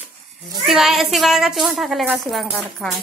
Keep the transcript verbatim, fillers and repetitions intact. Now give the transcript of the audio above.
सिवाय सिवाय का चूहा उठा के लेगा, शिवांग का रखा है।